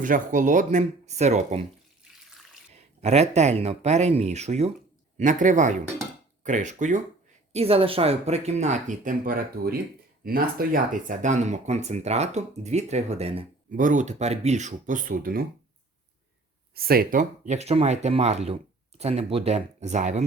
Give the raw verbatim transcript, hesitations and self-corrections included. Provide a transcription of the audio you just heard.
Вже холодним сиропом. Ретельно перемішую, накриваю кришкою і залишаю при кімнатній температурі настоятися даному концентрату дві-три години. Беру тепер більшу посудину, сито, якщо маєте марлю, це не буде зайвим.